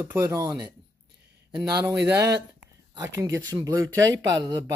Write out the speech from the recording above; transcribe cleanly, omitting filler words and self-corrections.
To put on it. And not only that, I can get some blue tape out of the